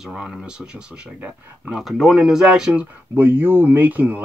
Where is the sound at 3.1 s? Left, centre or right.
Right.